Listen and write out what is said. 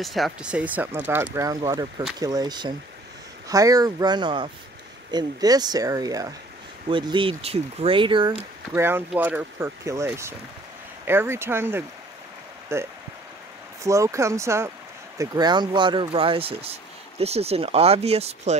Just have to say something about groundwater percolation. Higher runoff in this area would lead to greater groundwater percolation. Every time the flow comes up, the groundwater rises. This is an obvious place.